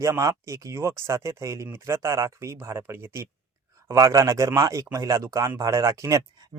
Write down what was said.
એક યુવક સાથે થયેલી મિત્રતા રાખવી ભારે પડી હતી. વાગરા નગરમાં એક મહિલા દુકાન ભાડે રાખીને.